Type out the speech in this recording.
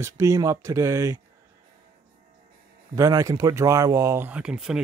This beam up today. Then I can put drywall. I can finish.